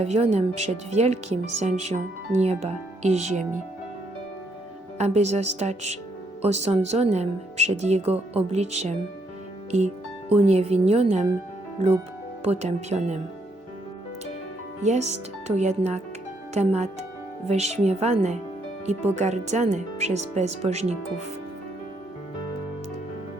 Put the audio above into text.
Postawionym przed wielkim sędzią nieba i ziemi, aby zostać osądzonym przed Jego obliczem i uniewinnionym lub potępionym. Jest to jednak temat wyśmiewany i pogardzany przez bezbożników.